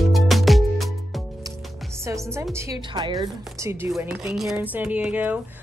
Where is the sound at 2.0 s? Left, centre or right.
Centre.